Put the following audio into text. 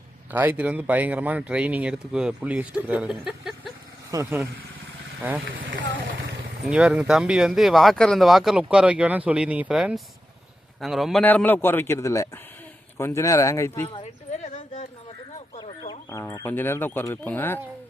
காயத்ரி வந்து பயங்கரமான ட்ரைனிங் எடுத்து புள்ளி வச்சுட்டு இருக்கிறாருங்க. இங்கே பாருங்க, தம்பி வந்து வாக்கரில், இந்த வாக்கரில் உட்கார வைக்க வேணாம்னு சொல்லியிருந்தீங்க ஃப்ரெண்ட்ஸ். நாங்கள் ரொம்ப நேரமெல்லாம் உட்கார வைக்கிறது இல்லை, கொஞ்ச நேரம். ஏன் காயத்ரி? ரெண்டு பேரும் ஏதாவது இதா இருந்தா மட்டும்தான் உட்கார வைப்போம். கொஞ்ச நேரம் தான் உட்கார வைப்போங்க.